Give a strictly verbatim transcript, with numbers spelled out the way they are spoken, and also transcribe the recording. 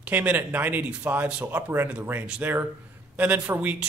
Came in at nine eighty-five, so upper end of the range there. And then for wheat